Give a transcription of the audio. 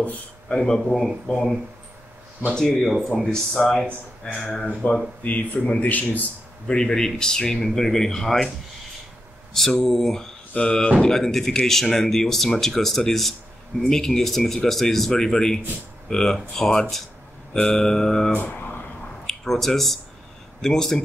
Of animal bone material from this site, but the fragmentation is very, very extreme and very, very high. So the identification and the osteometrical studies, making the osteometrical studies is very, very hard process. The most